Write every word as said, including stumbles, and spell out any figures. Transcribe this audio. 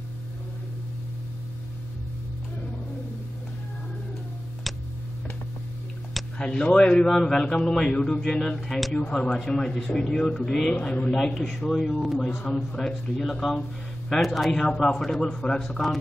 Hello everyone, welcome to my YouTube channel. Thank you for watching my this video. Today I would like to show you my some forex real account. Friends, I have profitable forex account.